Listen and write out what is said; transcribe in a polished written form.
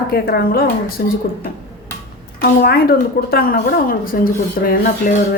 கேட்குறாங்களோ அவங்களுக்கு செஞ்சு கொடுப்பேன். அவங்க வாங்கிட்டு வந்து கொடுத்தாங்கன்னா கூட அவங்களுக்கு செஞ்சு கொடுத்துருவேன். என்ன ஃப்ளேவர்.